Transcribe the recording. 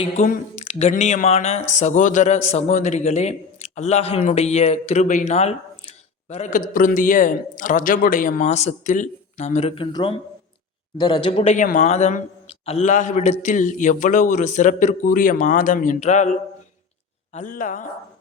அலைக்கும். கண்ணியமான சகோதர சகோதரிகளே, அல்லாஹ்வினுடைய கிருபையினால் பரக்கத் பொருந்திய ரஜபுடைய மாசத்தில் நாம் இருக்கின்றோம். இந்த ரஜபுடைய மாதம் அல்லாஹ்விடத்தில் எவ்வளவு ஒரு சிறப்பிற்குரிய மாதம் என்றால், அல்லாஹ்